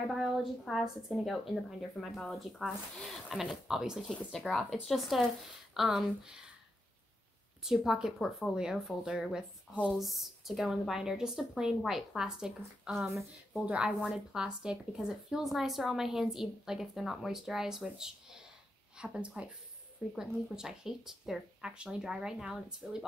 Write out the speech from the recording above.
Biology class. It's gonna go in the binder for my biology class. I'm gonna obviously take the sticker off. It's just a two pocket portfolio folder with holes to go in the binder. Just a plain white plastic folder. I wanted plastic because it feels nicer on my hands, even like if they're not moisturized, which happens quite frequently, which I hate. They're actually dry right now and it's really